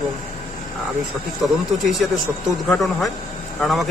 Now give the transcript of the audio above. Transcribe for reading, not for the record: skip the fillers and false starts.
এবং আমি সঠিক তদন্ত চেয়েছি যাতে সত্য উদ্ঘাটন হয়, কারণ আমাকে।